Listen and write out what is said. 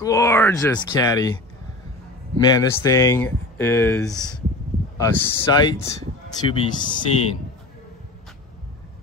Gorgeous Caddy. Man, this thing is a sight to be seen.